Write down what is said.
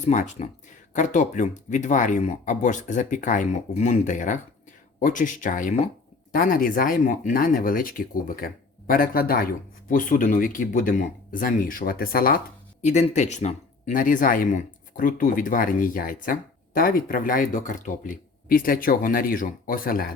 Смачно. Картоплю відварюємо або ж запікаємо в мундирах, очищаємо та нарізаємо на невеличкі кубики. Перекладаю в посудину, в якій будемо замішувати салат. Ідентично нарізаємо вкруту відварені яйця та відправляю до картоплі. Після чого наріжу оселедець.